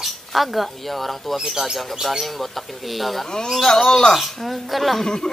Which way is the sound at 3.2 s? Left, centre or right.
Centre.